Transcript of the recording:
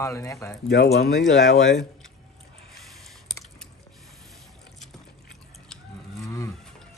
Lên nét lại. Vô bạn miếng dưa leo đi.